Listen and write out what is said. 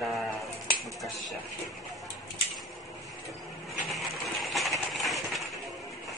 Para magkasya.